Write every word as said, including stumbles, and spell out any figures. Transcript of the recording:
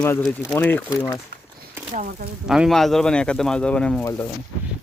মাছ ধরেছি, অনেক কই মাছ। আমি মাছ ধরবো না, একাতে মাছ ধরবো না, মোবাইল ধরবো না।